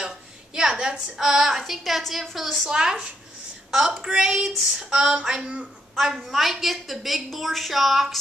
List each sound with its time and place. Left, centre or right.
0.6 s a woman's voice: centre
2.7 s a woman's voice: centre
6.1 s a woman's voice: centre